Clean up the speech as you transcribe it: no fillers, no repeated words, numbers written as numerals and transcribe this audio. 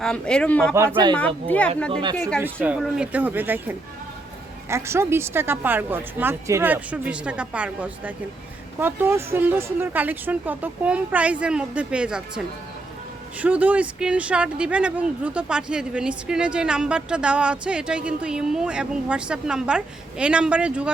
এরম মাপ আছে, মাপ দিয়ে আপনাদেরকে এই কালেকশনগুলো নিতে হবে। দেখেন, 120 টাকা পার গজ, মাত্র 120 টাকা পার গজ। দেখেন কত সুন্দর সুন্দর কালেকশন, কত কম প্রাইসের মধ্যে পেয়ে যাচ্ছেন। শুধু স্ক্রিনশট দিবেন এবং দ্রুত পাঠিয়ে দিবেন। স্ক্রিনে যে নাম্বারটা দেওয়া আছে এটাই কিন্তু ইমো এবং হোয়াটসঅ্যাপ নাম্বার, এই নাম্বারে যোগাযোগ।